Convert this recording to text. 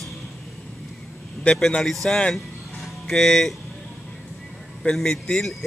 Despenalizar que permitir.